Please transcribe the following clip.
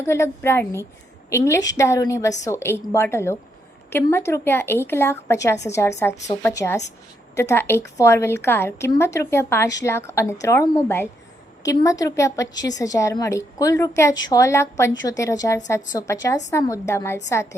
અલગ અલગ બ્રાન્ડની ઇંગ્લિશ દારૂની 201 બોટલો, કિંમત રૂપિયા 1,50,750 તથા એક four wheel car, કિંમત રૂપિયા 5 લાખ અને ત્રણ મોબાઈલ, કિંમત રૂપિયા 25,000 મળી કુલ રૂપિયા 6,75,750ના મુદ્દામાલ સાથે.